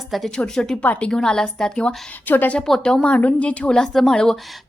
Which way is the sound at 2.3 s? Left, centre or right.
Left.